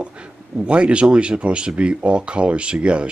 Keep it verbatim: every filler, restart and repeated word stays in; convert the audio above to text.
White is only supposed to be all colors together.